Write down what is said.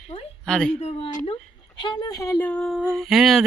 آ دے۔ Hello hello.